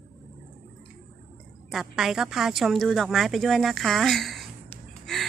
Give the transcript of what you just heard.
ตัดไปก็พาชมดูดอกไม้ไปด้วยนะคะ